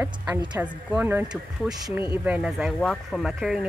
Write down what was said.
And it has gone on to push me even as I work for Makerere.